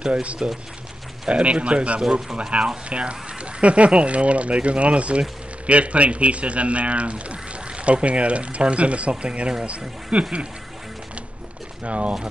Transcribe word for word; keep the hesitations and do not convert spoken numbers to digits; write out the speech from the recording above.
Advertise stuff. You're making like the Advertise stuff. roof of a house here. I don't know what I'm making, honestly. You're just putting pieces in there. And Hoping that it turns into something interesting. No, I